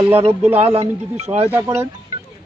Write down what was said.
আল্লাহ রব্বুল আলামিন যদি সহায়তা করেন।